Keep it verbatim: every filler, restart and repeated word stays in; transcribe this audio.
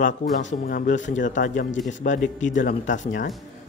Pelaku langsung mengambil senjata tajam jenis badik di dalam tasnya.